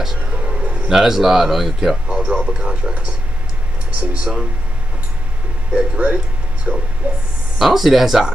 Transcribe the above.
No, that's loud. I don't even care. I'll draw up the contracts. See you soon. Yeah, you ready? Let's go. Yes. I don't see that.